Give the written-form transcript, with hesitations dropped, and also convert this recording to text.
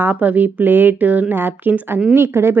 పాపవి plate, napkins అన్నీ ఇక్కడే.